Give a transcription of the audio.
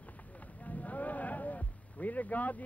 We regard the